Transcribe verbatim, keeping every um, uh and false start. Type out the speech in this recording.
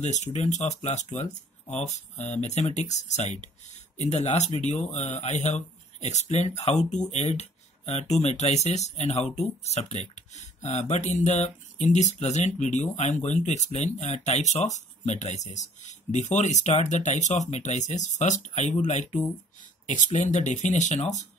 The students of class twelfth of uh, mathematics side. In the last video, uh, I have explained how to add uh, two matrices and how to subtract. Uh, but in the in this present video, I am going to explain uh, types of matrices. Before start the types of matrices, first I would like to explain the definition of